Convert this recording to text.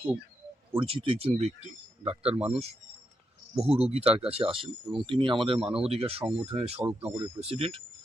খুব পরিচিত একজন ব্যক্তি, ডাক্তার মানুষ, বহু রোগী তার কাছে আসেন এবং তিনি আমাদের মানবাধিকার সংগঠনের স্বরূপনগরের প্রেসিডেন্ট।